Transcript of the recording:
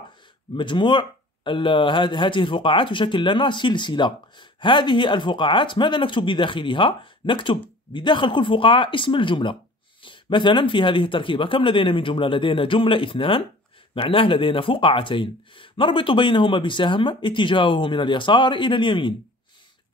مجموع هذه الفقاعات يشكل لنا سلسلة. هذه الفقاعات ماذا نكتب بداخلها؟ نكتب بداخل كل فقاعة اسم الجملة. مثلا في هذه التركيبة كم لدينا من جملة؟ لدينا جملة اثنان، معناه لدينا فقاعتين، نربط بينهما بسهم اتجاهه من اليسار إلى اليمين.